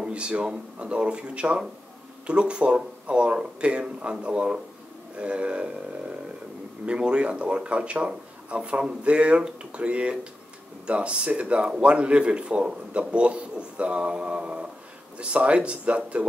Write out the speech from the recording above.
Museum and our future, to look for our pain and our memory and our culture, and from there to create the one level for the both of the sides, that.